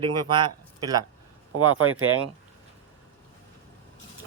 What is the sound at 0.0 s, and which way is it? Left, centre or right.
Speech, centre.